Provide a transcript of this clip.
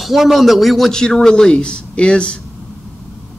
Hormone that we want you to release is